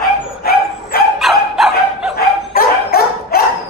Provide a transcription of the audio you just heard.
(no speech)